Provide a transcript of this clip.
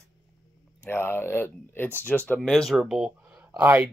It's just a miserable idea.